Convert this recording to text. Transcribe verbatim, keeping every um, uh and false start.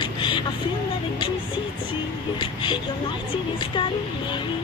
I feel electricity. Your lighting is guiding me.